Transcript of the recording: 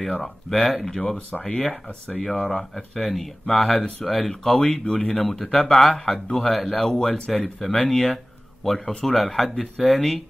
باء الجواب الصحيح السيارة الثانية. مع هذا السؤال القوي بيقول هنا متتابعة حدها الأول سالب 8 والحصول على الحد الثاني.